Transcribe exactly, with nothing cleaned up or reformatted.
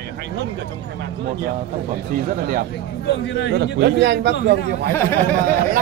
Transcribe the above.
Một tác phẩm si rất là đẹp, rất là quý. Rất nhanh bác Cường thì hỏi trong vòng.